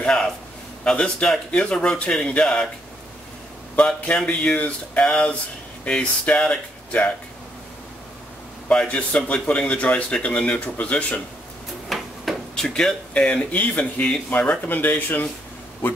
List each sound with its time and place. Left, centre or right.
0.0 s a sound: centre
0.8 s speech: centre
3.7 s a man's voice: left
5.0 s a man's voice: centre
8.6 s a man's voice: left
11.9 s a sound: centre
12.5 s speech: centre
13.3 s a man's voice: left